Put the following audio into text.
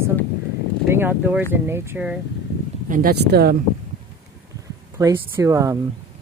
Being outdoors in nature, and that's the place to.